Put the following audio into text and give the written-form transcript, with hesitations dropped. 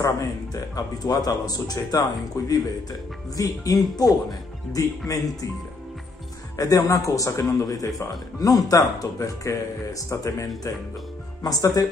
Mente abituata alla società in cui vivete vi impone di mentire. Ed è una cosa che non dovete fare, non tanto perché state mentendo, ma state